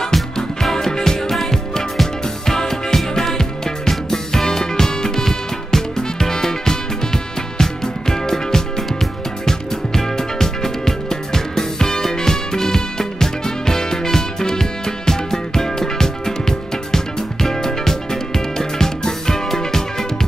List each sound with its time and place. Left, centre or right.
0.0 s music: centre
1.3 s music: centre
2.4 s music: centre